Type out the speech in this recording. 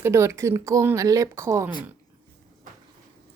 กระโดดขึ้นกรงอันเล็บของ